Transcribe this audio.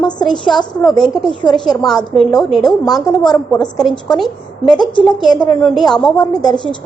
శ్రీ శాస్త్రుల వెంకటేశ్వర శర్మ ఆధ్వర్యంలో నేడు మంగళవారం పురస్కరించుకొని మెదక్ జిల్లా కేంద్రం నుండి అమ్మవారిని దర్శించుకు.